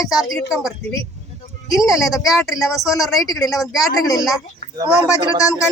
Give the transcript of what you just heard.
Charge ಇಟ್ಕೊಂಡ್ ಬರ್ತೀವಿ. ಇನ್ನೆಲ್ಲ ಇದು ಬ್ಯಾಟ್ರಿ ಇಲ್ಲ, ಒಂದು ಸೋಲಾರ್ ಲೈಟ್ಗಳಿಲ್ಲ, ಒಂದು ಬ್ಯಾಟ್ರಿಗಳಿಲ್ಲ. ಮೊಂಬತ್ತಿಗಳು ತಂದ್ಕೊಂಡು.